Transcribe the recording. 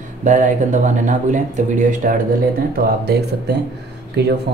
Bell icon दबाना ना भूलें। तो वीडियो स्टार्ट कर लेते हैं। तो आप देख सकते हैं कि जो